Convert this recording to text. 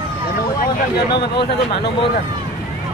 យកនំបងសិនយកនំបងសិនកូនមកនំបងសិន។